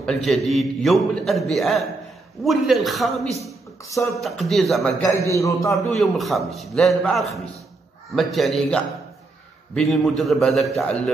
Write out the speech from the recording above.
الجديد يوم الأربعاء ولا الخامس، أقصى تقدير زعما كاع يديروا طاردو يوم الخميس، الأربعاء الخميس ما التالي كاع بين المدرب هذاك تاع.